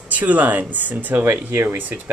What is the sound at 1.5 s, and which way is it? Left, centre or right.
Speech, right.